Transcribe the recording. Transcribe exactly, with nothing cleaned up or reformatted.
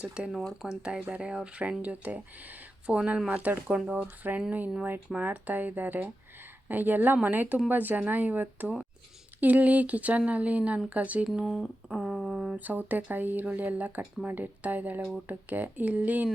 ಜೊತೆ ನೋಡ್ಕೊತಾ ಇದ್ದಾರೆ. ಅವ್ರ ಫ್ರೆಂಡ್ ಜೊತೆ ಫೋನಲ್ಲಿ ಮಾತಾಡಿಕೊಂಡು ಅವ್ರ ಫ್ರೆಂಡ್ನು ಇನ್ವೈಟ್ ಮಾಡ್ತಾ ಇದ್ದಾರೆ. ಎಲ್ಲ ಮನೆ ತುಂಬ ಜನ ಇವತ್ತು. ಇಲ್ಲಿ ಕಿಚನಲ್ಲಿ ನನ್ನ ಕಸಿನ್ನು ಸೌತೆಕಾಯಿ, ಈರುಳ್ಳಿ ಎಲ್ಲ ಕಟ್ ಮಾಡಿಡ್ತಾ ಇದ್ದಾಳೆ ಊಟಕ್ಕೆ. ಇಲ್ಲಿ.